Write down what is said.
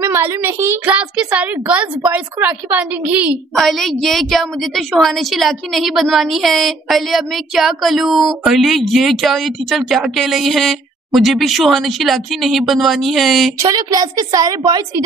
मालूम नहीं। क्लास के सारे गर्ल्स बॉयज को राखी बांधेंगी। अरे ये क्या, मुझे तो सुहाना से राखी नहीं बंधवानी है। अरे अब मैं क्या करूं? अरे ये क्या, ये टीचर क्या कह रही है, मुझे भी सुहाना से राखी नहीं बंधवानी है। चलो क्लास के सारे बॉयज।